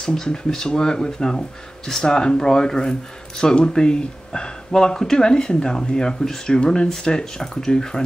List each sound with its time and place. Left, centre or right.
0.0 s speech: centre